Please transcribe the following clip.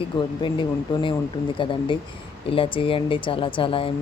గోధుమ పిండి ఉంటూనే ఉంటుంది కదండి. ఇలా చేయండి, చాలా చాలా.